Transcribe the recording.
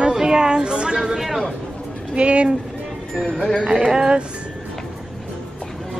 Buenos días. Bien. Adios.